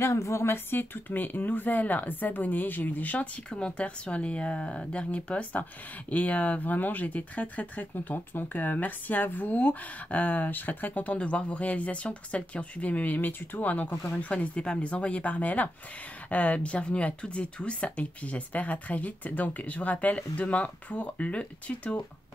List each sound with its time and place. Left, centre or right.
0.0 s a woman's voice: left